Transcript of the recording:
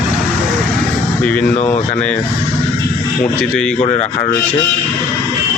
বিভিন্ন এখানে মূর্তি তৈরি করে রাখা রয়েছে।